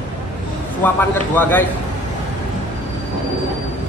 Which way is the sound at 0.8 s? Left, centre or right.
Centre.